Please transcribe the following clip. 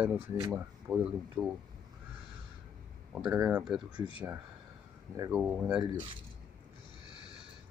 Zajedno sa njima podelim tu od Dragana Petrušića njegovu energiju.